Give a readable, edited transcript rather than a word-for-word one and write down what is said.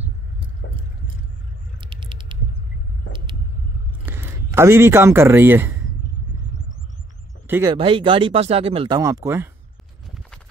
अभी भी काम कर रही है। ठीक है भाई, गाड़ी पास जाके मिलता हूँ आपको है।